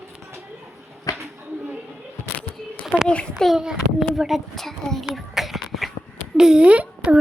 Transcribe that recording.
അപ്പൊ ഗൈസ്, ഇവിടെ ചാരി വെക്കുന്നുണ്ട്.